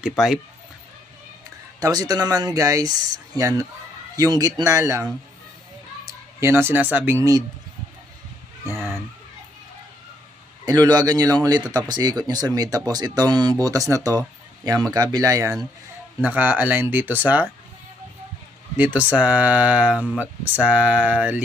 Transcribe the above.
Pipe. Tapos ito naman guys, yan, yung gitna lang, yan ang sinasabing mid. Yan. Iluluwagan nyo lang ulit tapos iikot nyo sa mid. Tapos itong butas na to, yan, magkabila yan, naka-align dito sa.